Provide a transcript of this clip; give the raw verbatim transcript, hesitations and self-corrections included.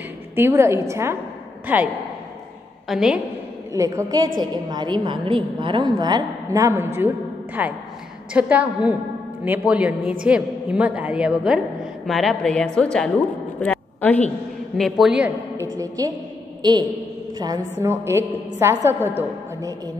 તીવ્ર ઈચ્છા થાય. અને લેખક કહે છે કે મારી માંગણી વારંવાર નામંજૂર થાય છતાં હું નેપોલિયનની જેમ હિંમત હાર્યા વગર મારા પ્રયાસો ચાલુ. અહીં નેપોલિયન એટલે કે એ ફ્રાન્સનો એક શાસક હતો અને એને.